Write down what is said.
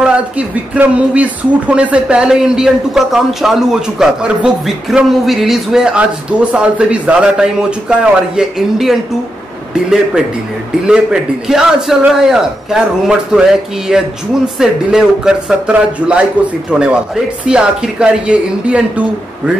कि Vikram movie shoot होने से पहले इंडियन 2 का काम चालू हो चुका था और वो विक्रम मूवी रिलीज हुए आज 2 साल से भी ज्यादा टाइम हो चुका है और ये इंडियन 2 डिले पे डिले, डिले पे डिले, क्या चल रहा है यार। क्या रूमर्स तो है कि ये जून से डिले होकर 17 जुलाई को शिफ्ट होने वाला। Let's see आखिरकार ये इंडियन 2।